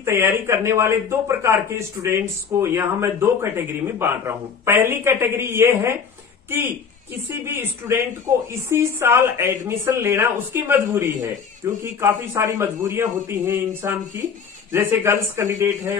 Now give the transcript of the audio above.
तैयारी करने वाले दो प्रकार के स्टूडेंट्स को यहां मैं दो कैटेगरी में बांट रहा हूं। पहली कैटेगरी यह है कि किसी भी स्टूडेंट को इसी साल एडमिशन लेना उसकी मजबूरी है, क्योंकि काफी सारी मजबूरियां होती हैं इंसान की। जैसे गर्ल्स कैंडिडेट है,